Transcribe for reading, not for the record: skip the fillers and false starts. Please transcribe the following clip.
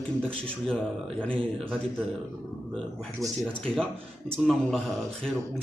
داكشي شوية يعني غادي بواحد الوتيره ثقيلة. نتمنى من الله الخير.